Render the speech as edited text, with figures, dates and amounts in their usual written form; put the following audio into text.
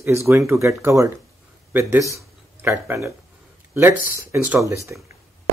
Is going to get covered with this RadPanel. Let's install this thing.